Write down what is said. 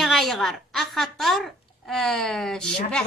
Ayɣer? Axaṭer ccbaḥa.